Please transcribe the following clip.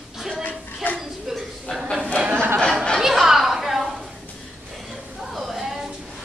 Kelly's boots. Yeehaw, girl. Oh,